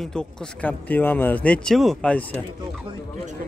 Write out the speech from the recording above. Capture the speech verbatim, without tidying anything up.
To'qqiz Captivamiz. Nechi bu pozitsiya?